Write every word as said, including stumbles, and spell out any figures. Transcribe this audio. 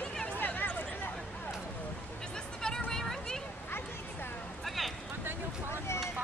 Is this the better way, Ruthie? I think so. Okay. But then you'll fall into the